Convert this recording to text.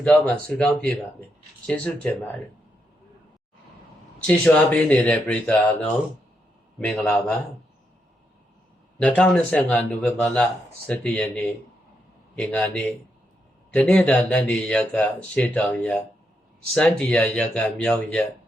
တောင်းမှာဆုတောင်းပြပါမယ်။ကျေးဇူးတင်ပါတယ်။ကြည့်ရှုအားပေးနေတဲ့ပရိသတ်အားလုံးမင်္ဂလာပါ။2025နိုဝင်ဘာလ17ရက်နေ့အင်္ဂါနေ့တနေ့တာလက်နေရက်ကရှေ့တောင်ရပ်စန္ဒီယာရက်ကမြောက်ရပ်။